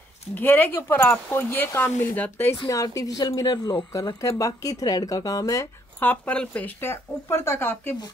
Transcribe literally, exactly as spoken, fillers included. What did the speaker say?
घेरे के ऊपर आपको ये काम मिल जाता है, इसमें artificial mirror lock कर रखा है, बाकी थ्रेड का काम है, half Perl paste है, ऊपर तक आपके।